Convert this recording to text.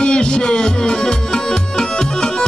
Više.